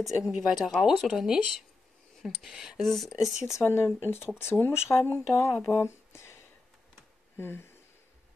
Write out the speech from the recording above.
Jetzt irgendwie weiter raus oder nicht? Es ist hier zwar eine Instruktionenbeschreibung da, aber.